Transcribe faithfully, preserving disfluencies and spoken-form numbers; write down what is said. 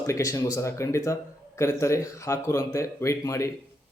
ಅಪ್ಲಿಕೇಶನ್ಗೋಸ್ಕರ ಖಂಡಿತ ಕರೀತಾರೆ, ಹಾಕುರಂತೆ, ವೆಯ್ಟ್ ಮಾಡಿ.